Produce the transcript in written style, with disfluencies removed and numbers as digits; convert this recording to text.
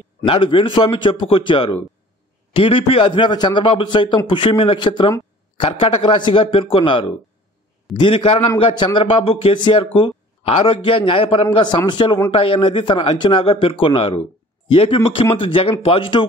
నాడు వేణుస్వామి చెప్పుకొచ్చారు. టీడీపీ అధినేత చంద్రబాబు సైతం పుష్యమి నక్షత్రం కర్కాటక రాశిగా పేర్కొన్నారు. దీని కారణంగా చంద్రబాబు, కేసీఆర్ కు ఆరోగ్య, న్యాయపరంగా సమస్యలు ఉంటాయన్నది తన అంచనాగా పేర్కొన్నారు. ఏపీ ముఖ్యమంత్రి జగన్ పాజిటివ్.